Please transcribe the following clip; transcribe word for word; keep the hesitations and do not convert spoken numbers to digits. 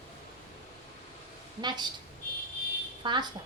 Next, fast.